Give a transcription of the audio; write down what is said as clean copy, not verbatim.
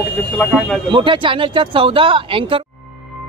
जनतेला काय नाही? मोठ्या चॅनलच्या 14 अँकर.